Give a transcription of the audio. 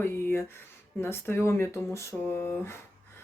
І на стрьомі, тому що.